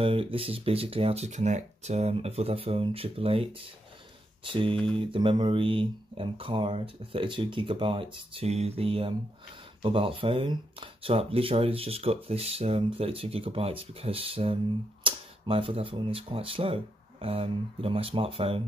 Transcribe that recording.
So this is basically how to connect a Vodafone 888 to the memory card, 32 gigabytes, to the mobile phone. So I've literally just got this 32 gigabytes because my Vodafone is quite slow, you know, my smartphone.